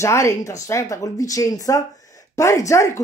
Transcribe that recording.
In trasferta col Vicenza, pareggiare col